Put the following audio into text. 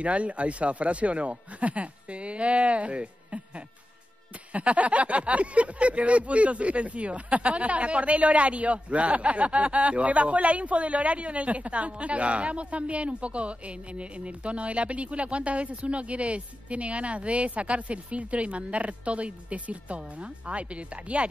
Final a esa frase o no? Sí. Sí. Quedó un punto suspensivo. Me acordé el horario. Claro. Me bajó la info del horario en el que estamos. Claro, hablamos también un poco en el tono de la película, cuántas veces uno tiene ganas de sacarse el filtro y mandar todo y decir todo, ¿no? Ay, pero a diario.